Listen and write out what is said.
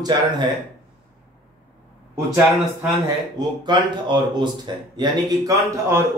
उच्चारण है, उच्चारण स्थान है, वो कंठ और ओष्ठ है, यानी कि कंठ और।